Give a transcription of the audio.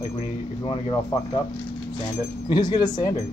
Like if you want to get all fucked up, sand it. You just get a sander.